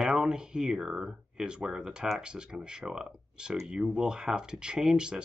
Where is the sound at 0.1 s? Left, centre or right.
Right.